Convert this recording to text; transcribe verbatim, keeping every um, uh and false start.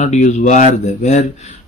Use var there, where.